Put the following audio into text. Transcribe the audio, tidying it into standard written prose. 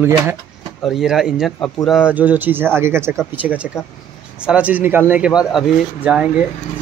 गया है और ये रहा इंजन। अब पूरा जो जो चीज़ है, आगे का चक्का, पीछे का चक्का, सारा चीज़ निकालने के बाद अभी जाएंगे।